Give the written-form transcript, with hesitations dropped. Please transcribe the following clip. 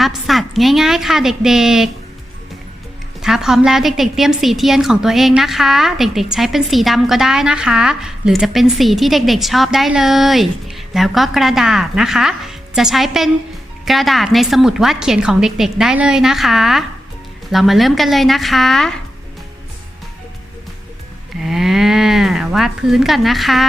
พสัตว์ง่ายๆค่ะเด็กๆ ถ้าพร้อมแล้วเด็กๆ เตรียมสีเทียนของตัวเองนะคะ เด็กๆ ใช้เป็นสีดำก็ได้นะคะ หรือจะเป็นสีที่เด็กๆชอบได้เลย แล้วก็กระดาษนะคะ จะใช้เป็นกระดาษในสมุดวาดเขียนของเด็กๆได้เลยนะคะ เรามาเริ่มกันเลยนะคะ วาดพื้นก่อนนะคะ